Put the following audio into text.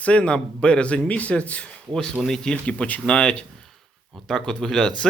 Це на березень місяць, ось вони тільки починають отак от виглядати.